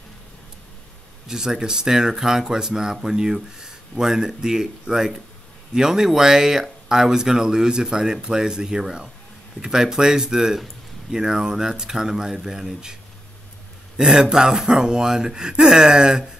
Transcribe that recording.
Just like a standard conquest map when the only way I was going to lose if I didn't play as the hero. Like if I play as the, you know, and that's kind of my advantage. Yeah, Battlefront 1. Yeah.